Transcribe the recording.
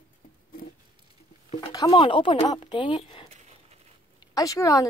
Come on, open up, dang it. I screwed on.